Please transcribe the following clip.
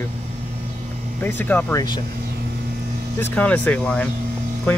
Basic operation. This condensate line, clean